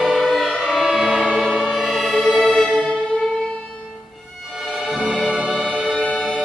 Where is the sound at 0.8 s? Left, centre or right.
Centre.